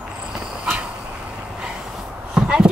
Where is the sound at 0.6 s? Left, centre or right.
Right.